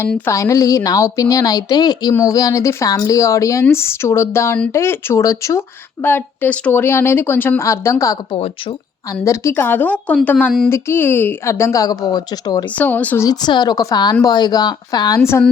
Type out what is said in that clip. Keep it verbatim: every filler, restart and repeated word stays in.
And finally నా opinion అయితే ఈ మూవీ అనేది ఫ్యామిలీ ఆడియన్స్ చూడొద్దా అంటే చూడొచ్చు, బట్ స్టోరీ అనేది కొంచెం అర్థం కాకపోవచ్చు. అందరికీ కాదు, కొంతమందికి అర్థం కాకపోవచ్చు story. So Sujith sir ఒక ఫ్యాన్ బాయ్గా ఫ్యాన్స్.